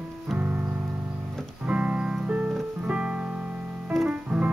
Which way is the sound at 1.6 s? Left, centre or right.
Right.